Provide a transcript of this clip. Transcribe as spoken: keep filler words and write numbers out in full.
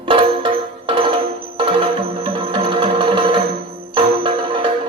(no speech)